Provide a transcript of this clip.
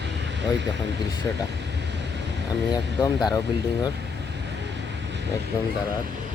ওই দেখুন দৃশ্যটা, আমি একদম দাঁড়াও বিল্ডিংয়ের একদম দাঁড়াত।